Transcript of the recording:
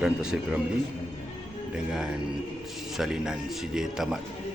Tan Sri P. Ramlee dengan salinan sijil tamat.